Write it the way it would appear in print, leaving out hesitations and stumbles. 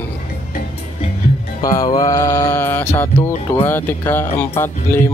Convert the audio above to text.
Bawa 1, 2, 3, 4, 5.